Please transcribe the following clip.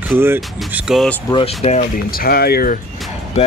Could. You've scuzzed brush down the entire back.